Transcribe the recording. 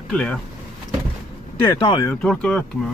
Ekle. Det tar vi og tørker vekk med.